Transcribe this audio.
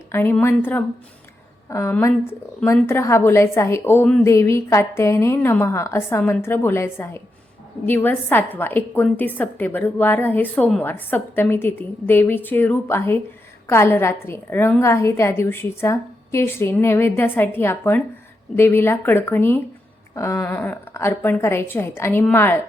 आणि मंत्र हा बोलायचा आहे, ओम देवी कात्यायने नमः असा मंत्र बोलायचा आहे. दिवस सातवा, 29 सप्टेंबर, वार आहे सोमवार, सप्तमी तिथी. देवीचे रूप आहे कालरात्री. रंग आहे त्या दिवशीचा केशरी. नैवेद्यासाठी आपण देवीला कडकणी अर्पण करायची आहेत आणि माळ.